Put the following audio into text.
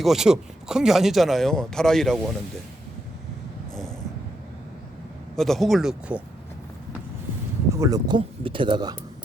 이거 좀 큰 게 아니잖아요. 다라이라고 하는데. 여기다 흙을 넣고 밑에다가.